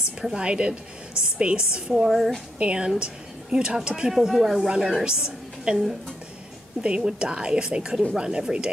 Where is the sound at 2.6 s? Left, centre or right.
Right.